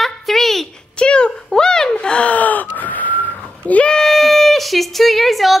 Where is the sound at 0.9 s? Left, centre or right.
Centre.